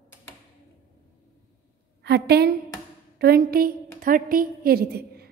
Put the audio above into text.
આ 10, 20, 30 એ રીતે.